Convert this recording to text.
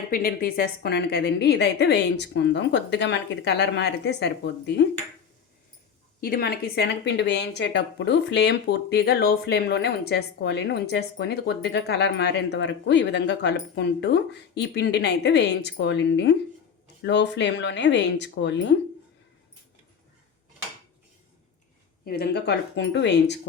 పిండిని తీసేసుకున్నాను కదండి, ఇదైతే వేయించుకుందాం. కొద్దిగా మనకి ఇది కలర్ మారితే సరిపోద్ది. ఇది మనకి శనగపిండి వేయించేటప్పుడు ఫ్లేమ్ పూర్తిగా లో ఫ్లేమ్లోనే ఉంచేసుకోవాలి. ఉంచేసుకొని ఇది కొద్దిగా కలర్ మారేంత వరకు ఈ విధంగా కలుపుకుంటూ ఈ పిండిని అయితే వేయించుకోవాలండి. లో ఫ్లేమ్లోనే వేయించుకోవాలి. ఈ విధంగా కలుపుకుంటూ వేయించుకోవాలి.